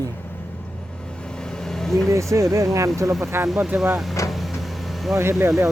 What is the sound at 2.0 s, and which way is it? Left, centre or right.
Speech, right.